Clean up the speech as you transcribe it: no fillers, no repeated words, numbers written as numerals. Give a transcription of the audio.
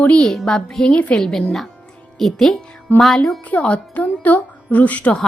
সরিয়ে বা ভেঙে ফেলবেন না, এতে মা লক্ষ্মী অত্যন্ত রুষ্ট হন।